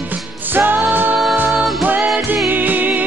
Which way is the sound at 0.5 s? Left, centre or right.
Right.